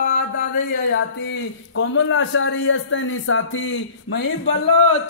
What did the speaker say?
دادی حیاتی، قوم لاشاری استنی ساتھی، مئی بلوچ۔